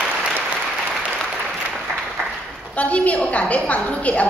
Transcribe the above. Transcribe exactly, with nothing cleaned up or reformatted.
ตอนที่มีโอกาสได้ฟังธุรกิจ